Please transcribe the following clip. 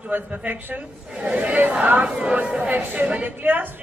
Towards perfection. Stretching his arms towards perfection. With a clear.